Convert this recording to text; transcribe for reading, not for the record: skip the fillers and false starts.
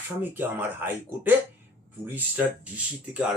আসামিকে আমার হাইকোর্টে পুলিশরা ডিসি থেকে।